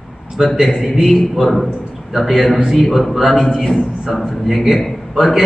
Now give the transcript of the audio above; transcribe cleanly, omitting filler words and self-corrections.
बदतहजीबी और दकियानूसी और पुरानी चीज़ समझेंगे और।